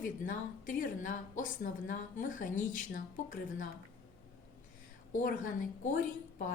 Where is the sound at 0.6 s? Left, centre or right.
Left.